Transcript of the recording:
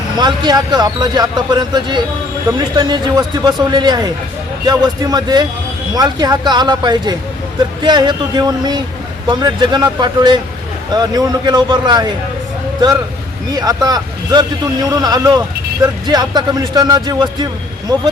मालकी हक्क आपला जे आत्तापर्यंत जी कम्युनिस्टांनी जी वस्ती बसवलेली आहे त्या वस्तीमध्ये मालकी हक्क आला पाहिजे. तर त्या हेतू घेऊन मी कॉम्रेड जगन्नाथ पाटोळे निवडणुकीला उभारला आहे. तर मी आता जर तिथून निवडून आलो तर जे आत्ता कम्युनिस्टांना जी वस्ती मोफत.